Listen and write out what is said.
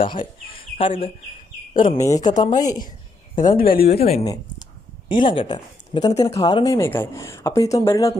1000යි. හරිද? ඒතර මේක තමයි මෙතනදි වැලියු එක වෙන්නේ. ඊළඟට මෙතන තියෙන කාරණේ මේකයි. අපි හිතමු බැරිලත්.